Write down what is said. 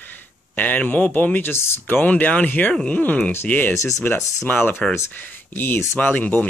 And more Bomi just going down here. Yeah, it's just with that smile of hers. Yeah, smiling Bomi.